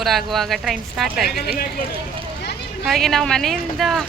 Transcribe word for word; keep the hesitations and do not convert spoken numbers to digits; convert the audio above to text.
ಆಗುವಾಗ train start ಆಗಿದೆ. ಹಾಗೆ ನಾವು ಮನೆಯಿಂದ.